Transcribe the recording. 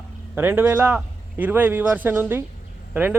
2020 వి version ఉంది. రెండు.